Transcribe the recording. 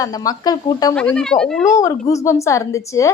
அந்த மக்கள் கூட்டம் எங்களுக்கு அவ்வளோ ஒரு கூஸ்பம்ஸாக இருந்துச்சு.